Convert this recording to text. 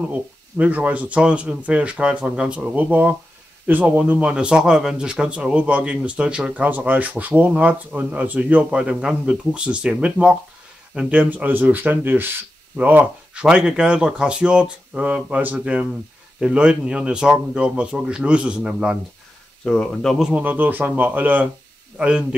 Auch möglicherweise Zahlungsunfähigkeit von ganz Europa. Ist aber nun mal eine Sache, wenn sich ganz Europa gegen das Deutsche Kaiserreich verschworen hat und also hier bei dem ganzen Betrugssystem mitmacht, indem es also ständig, ja, Schweigegelder kassiert, weil sie den Leuten hier nicht sagen dürfen, was wirklich los ist in dem Land. So, und da muss man natürlich dann mal allen die